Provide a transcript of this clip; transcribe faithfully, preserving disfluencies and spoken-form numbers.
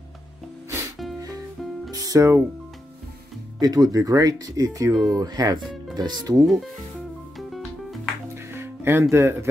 So it would be great if you have the stool and uh,